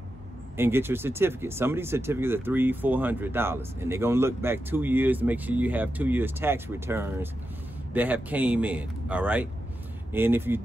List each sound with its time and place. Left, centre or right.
0.6 s speech: centre